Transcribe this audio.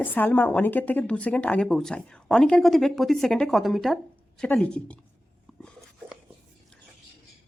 সালমা অনিকের থেকে 2 সেকেন্ড আগে পৌঁছায়। অনিকের গতিবেগ প্রতি সেকেন্ডে কত মিটার সেটা লিখি।